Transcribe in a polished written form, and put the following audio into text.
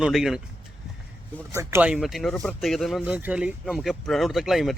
കൊണ്ടിരിക്കുകയാണ്. ഇവിടുത്തെ ക്ലൈമറ്റിന്റെ ഒരു പ്രത്യേകത എന്താണെന്ന് വെച്ചാൽ നമുക്ക് എപ്പോഴാണ് ഇവിടുത്തെ ക്ലൈമറ്റ്.